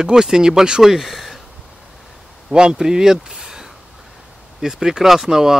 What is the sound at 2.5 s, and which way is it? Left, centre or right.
Speech, centre.